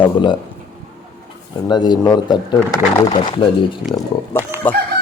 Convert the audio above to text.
போல். ரெண்டாவது இன்னொரு தட்டு எடுத்துகிட்டு வந்து தட்டில் அள்ளி வச்சுருந்தேன் ப்ரோ.